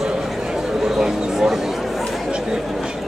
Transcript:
Agora o órgão das teclas.